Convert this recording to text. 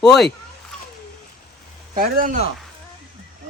ഓയ് കരുതന്നോ?